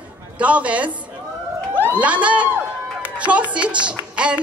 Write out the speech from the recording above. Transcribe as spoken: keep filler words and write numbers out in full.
Galvez, Lana Chosich, and